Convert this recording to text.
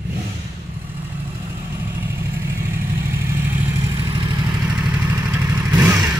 (no speech)